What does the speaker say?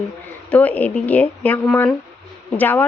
তো এদিকে মেহমান যাওয়ার।